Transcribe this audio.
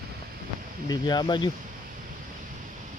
બીજી આ બાજુ.